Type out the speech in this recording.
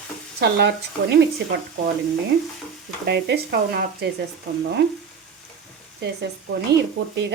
చల్లార్చుకొని mixie పట్టుకోవాలండి. ఇప్పుడైతే stove off చేసేసుకుందాం. చేసేసుకొని ఇది పూర్తిగా.